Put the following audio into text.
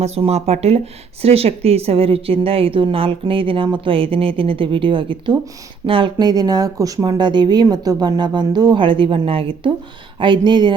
ಸುಮಾ ಪಾಟೀಲ್, ಶ್ರೀ ಶಕ್ತಿ ಸವಿರುಚಿಯಿಂದ. ಇದು ನಾಲ್ಕನೇ ದಿನ ಮತ್ತು ಐದನೇ ದಿನದ ವಿಡಿಯೋ ಆಗಿತ್ತು. ನಾಲ್ಕನೇ ದಿನ ಕುಷ್ಮಾಂಡಾದೇವಿ ಮತ್ತು ಬಣ್ಣ ಬಂದು ಹಳದಿ ಬಣ್ಣ ಆಗಿತ್ತು. ಐದನೇ ದಿನ.